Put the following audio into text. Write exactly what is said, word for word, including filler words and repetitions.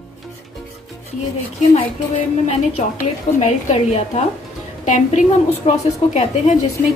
ये देखिए, माइक्रोवेव में मैंने चॉकलेट को मेल्ट कर लिया था। टेम्परिंग हम उस प्रोसेस को कहते हैं जिसमें।